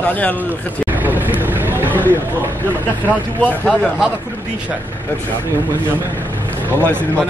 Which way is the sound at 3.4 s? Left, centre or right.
Left.